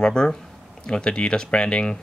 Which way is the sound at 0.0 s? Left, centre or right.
Centre.